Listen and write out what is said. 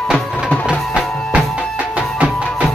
(no speech)